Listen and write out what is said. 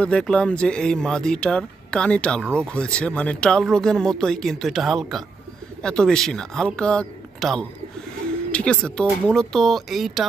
দেখলাম যে এই মাদিটার কানিটাল রোগ হয়েছে, মানে টাল রোগের মতোই, কিন্তু এটা হালকা, এত বেশি না, হালকা টাল, ঠিক আছে। তো মূলত এই টাল